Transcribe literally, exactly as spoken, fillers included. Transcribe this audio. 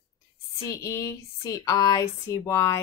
C E, C I, C Y.